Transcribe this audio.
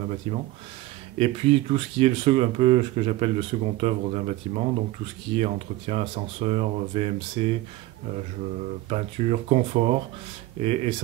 Bâtiment. Et puis tout ce qui est un peu ce que j'appelle le second œuvre d'un bâtiment, donc tout ce qui est entretien, ascenseur, VMC, peinture, confort. Et ça.